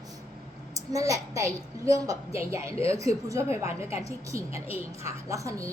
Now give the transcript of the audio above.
นั่นแหละแต่เรื่องแบบใหญ่ ๆ เลยก็คือผู้ช่วยพยาบาลด้วยกันที่ขิงกันเองค่ะ แล้วคราวนี้